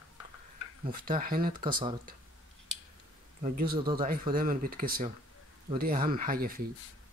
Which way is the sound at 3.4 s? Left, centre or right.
Right.